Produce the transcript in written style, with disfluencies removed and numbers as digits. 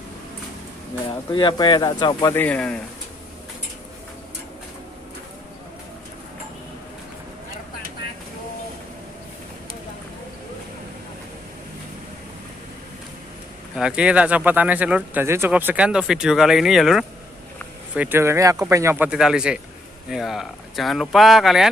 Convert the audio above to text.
Ya, aku ya pe tak copot ini. Lagi tak copotane sih, Lur. Jadi cukup sekian untuk video kali ini ya, Lur. Video ini aku pengen nyopot tali sih. Ya, jangan lupa kalian.